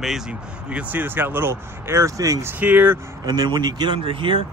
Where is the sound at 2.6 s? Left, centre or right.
Right.